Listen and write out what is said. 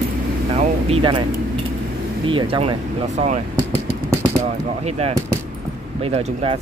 Tháo đi ra này, đi ở trong này, lò xo này. Rồi gõ hết ra. Bây giờ chúng ta.